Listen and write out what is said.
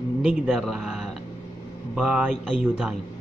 نقدر by iodine.